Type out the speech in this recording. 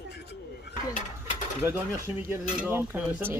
Tu vas dormir chez Miguel เยี่ยม donc samedi.